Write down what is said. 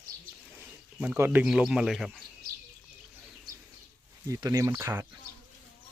มันก็ดึงล้มมาเลยครับ อีตัวนี้มันขาด